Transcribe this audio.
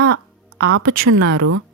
ఆపుచున్నారు?